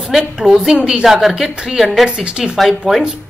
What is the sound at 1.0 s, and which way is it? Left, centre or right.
A woman's voice, centre.